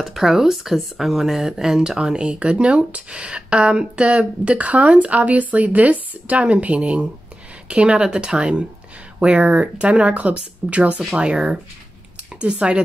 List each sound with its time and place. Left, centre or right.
0.0 s speech: centre